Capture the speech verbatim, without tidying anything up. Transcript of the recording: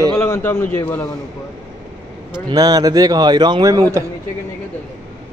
लगन तब नु जेबा लगन ऊपर। ना तो देख है रंगवे में उतर। नीचे के नहीं देले।